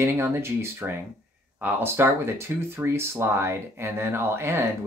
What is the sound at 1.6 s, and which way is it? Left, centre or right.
Speech, right.